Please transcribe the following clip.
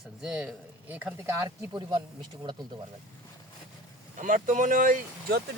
যে এখান থেকে আর কি পরিমাণ মিষ্টি কুমড়া তুলতে পারবেন? আমার তো মনে হয় যত।